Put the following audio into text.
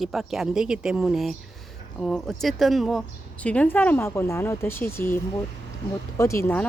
밖에 안 되기 때문에 어쨌든 뭐 주변 사람하고 나눠 드시지 뭐 어디 나눠.